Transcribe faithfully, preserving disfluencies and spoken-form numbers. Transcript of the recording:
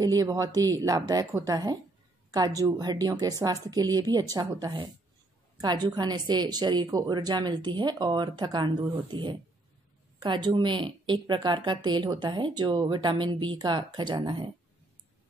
के लिए बहुत ही लाभदायक होता है। काजू हड्डियों के स्वास्थ्य के लिए भी अच्छा होता है। काजू खाने से शरीर को ऊर्जा मिलती है और थकान दूर होती है। काजू में एक प्रकार का तेल होता है जो विटामिन बी का खजाना है।